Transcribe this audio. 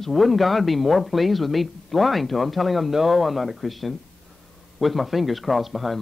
Wouldn't God be more pleased with me lying to him, telling him, no, I'm not a Christian, with my fingers crossed behind